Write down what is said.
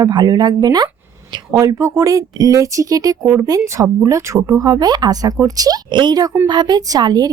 ভালো লাগবে না। অল্প করে লেচি কেটে করবেন, সবগুলো ছোট হবে আশা করছি। এই রকমভাবে চালের।